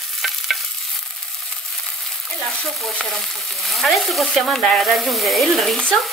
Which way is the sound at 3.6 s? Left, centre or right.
Centre.